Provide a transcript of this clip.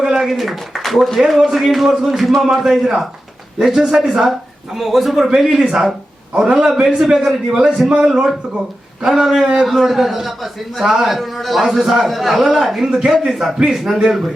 ಆಗಿದ್ದೀರಿ. ಇವತ್ತು 7 ವರ್ಷಕ್ಕೆ 8 ವರ್ಷಕ್ಕೊಂದು ಸಿನಿಮಾ ಮಾಡ್ತಾ ಇದ್ದೀರಾ. ಎಷ್ಟು ಸರಿ ಸರ್, ನಮ್ಮ ಹೊಸಬರು ಬೆಳೀಲಿ ಸರ್. ಅವ್ರನ್ನೆಲ್ಲ ಬೆಳೆಸಬೇಕಾದ್ರೆ ನೀವೆಲ್ಲ ಸಿನಿಮಾಗಳು ನೋಡ್ಬೇಕು, ಕನ್ನಡ ನೋಡ್ಬೇಕು ಸರ್. ವಾಸು ಸರ್, ಅಲ್ಲಲ್ಲ, ನಿಮ್ದು ಕೇಳ್ತೀನಿ ಸರ್, ಪ್ಲೀಸ್ ನಂದು ಹೇಳ್ಬಿಡಿ.